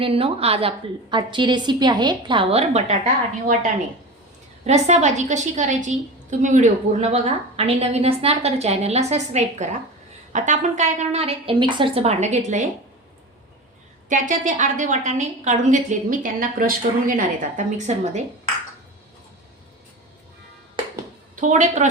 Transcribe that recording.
आज आजची रेसिपी आहे फ्लावर, बटाटा आणि वाटाणे रस्सा भाजी कशी करायची, तुम्ही व्हिडिओ पूर्ण बघा आणि नवीन असणार तर चॅनलला सबस्क्राईब करा. आता आपण काय करणार आहे, मिक्सरचं भांडं घेतलं आहे, त्याच्यात ते अर्धे वाटाणे काढून घेतलेत मी, त्यांना क्रश करून घेणार आहेत. आता मिक्सरमध्ये थोडे क्रश.